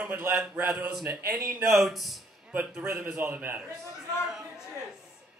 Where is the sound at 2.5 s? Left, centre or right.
Right.